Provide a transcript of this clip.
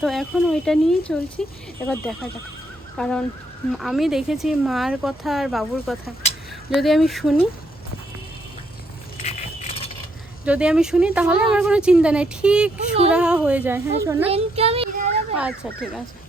তো এখন ওইটা নিয়েই চলছি, এবার দেখা যাক। কারণ আমি দেখেছি মার কথা আর বাবুর কথা যদি আমি শুনি তাহলে আমার কোনো চিন্তা নেই, ঠিক সুরাহা হয়ে যায়। হ্যাঁ সোনা, আচ্ছা ঠিক আছে।